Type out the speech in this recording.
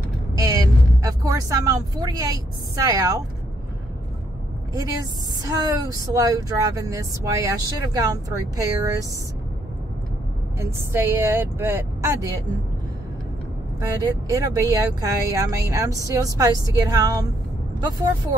And of course, I'm on 48 South. It is so slow driving this way. I should have gone through Paris instead, but I didn't. But it'll be okay. I mean, I'm still supposed to get home before 4.